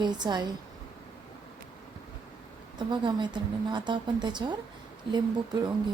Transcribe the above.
घ्यायचं आहे. तर बघा मैत्रिणींनो, आता आपण त्याच्यावर लिंबू पिळून घेऊ.